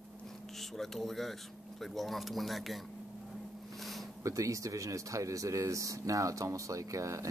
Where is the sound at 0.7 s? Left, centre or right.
Centre.